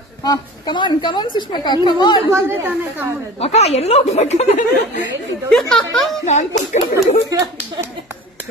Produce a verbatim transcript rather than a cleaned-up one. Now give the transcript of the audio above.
ಹಾ, ಕಮಾನ್ ಕಮಾನ್ ಸುಷ್ಮಕ್ಕ, ಕಮಾನ್. ಅಕ್ಕ, ಎಲ್ಲೋಗ್ಲಕ್ಕ? ನಾನು.